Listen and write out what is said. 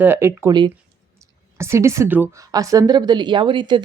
ಇಟ್ಕೊಳ್ಳಿ, ಸಿಡಿಸಿದ್ರು, ಆ ಸಂದರ್ಭದಲ್ಲಿ ಯಾವ ರೀತಿಯಾದ.